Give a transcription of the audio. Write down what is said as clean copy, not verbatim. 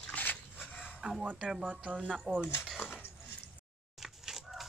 Ang water bottle na old.